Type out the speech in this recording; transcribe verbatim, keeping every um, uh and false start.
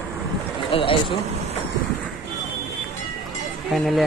যাই আছোঁ। ফাইনেলি।